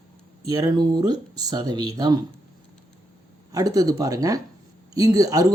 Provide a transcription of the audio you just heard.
200%. அடுத்தது பாருங்க, இங்கு